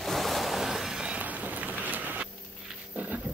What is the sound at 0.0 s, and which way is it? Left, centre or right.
Waves, centre.